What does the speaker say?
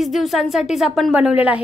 दिवसांसाठीच आपण बनवलेला आहे.